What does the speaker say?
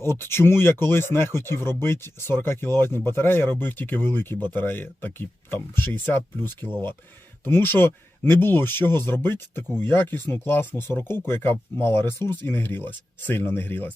От чому я колись не хотів робити 40 кВт батареї, робив тільки великі батареї, такі там 60 плюс кВт. Тому що не було з чого зробити таку якісну, класну сороковку, яка б мала ресурс і не грілась, сильно не грілась.